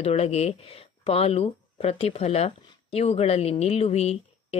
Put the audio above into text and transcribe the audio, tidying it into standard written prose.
ಪಾಲು, ಪ್ರತಿಫಲ ಇವುಗಳಲ್ಲಿ ನಿಲ್ಲುವಿ.